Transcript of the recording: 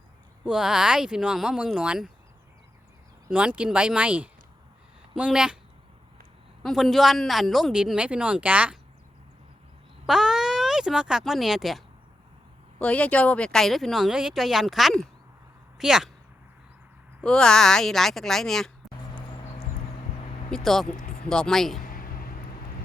ว้ายพี่น้องมาเมืองหนอน หนอนกินใบไม้ เมืองเนี่ย มึงเพิ่นย้อนอันลงดินไหมพี่น้องจ้า ไป สมาคักมาเนี่ยเถอะ เอ้ยยายจอยว่าไปไกลเลยพี่น้องเลยยายจอยยานคัน เพีย เอ้ยหลายคักหลายเนี่ย มีดอกไม้